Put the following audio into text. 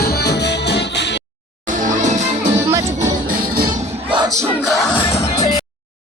मत।